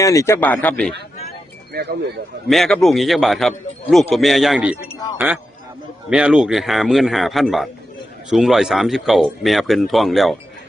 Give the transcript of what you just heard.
นี่จักบาทครับนี่ แม่กับลูกบ่ครับ แม่กับลูกนี่จักบาทครับ ลูกตัวแม่อย่างดี ฮะ แม่ลูกนี่55,000 บาท สูง 139 แม่เพิ่นท้องแล้ว